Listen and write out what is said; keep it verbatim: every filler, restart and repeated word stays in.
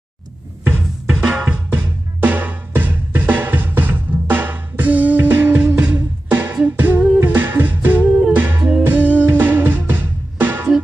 Do, do, do, do, do, do, do.